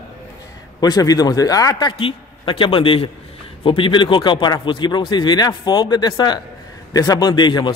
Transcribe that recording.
Poxa vida, mas... Ah, tá aqui. Tá aqui a bandeja. Vou pedir pra ele colocar o parafuso aqui pra vocês verem a folga dessa bandeja, moço.